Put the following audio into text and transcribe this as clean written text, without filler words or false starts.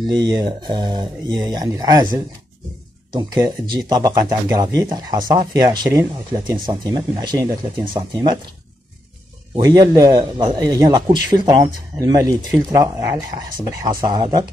اللي يعني العازل. Donc تجي طبقه تاع ال gravier تاع الحصى فيها 20 أو 30 سنتيمتر، من 20 إلى 30 سنتيمتر، وهي la couche filtrante، الماء اللي تفلترا على حسب الحصى هذاك.